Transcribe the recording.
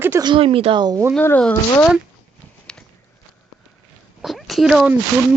아키텍처입니다. 오늘은 쿠키런 돈.